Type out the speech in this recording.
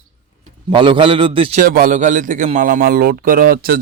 বালুখালীর উদ্দেশ্যে। বালুখালী থেকে মালামাল লোড করা হচ্ছে।